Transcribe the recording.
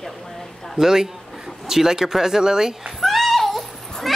Lily, do you like your present, Lily?